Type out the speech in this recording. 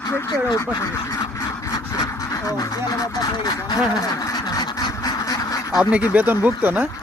দেখতে ওরা অভ্যাস হয়ে গেছে। ও, শিয়ালের অভ্যাস হয়ে গেছে। আপনি কি বেতনভুক্ত না?